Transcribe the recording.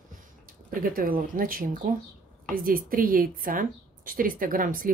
Приготовила вот начинку. Здесь 3 яйца, 400 грамм.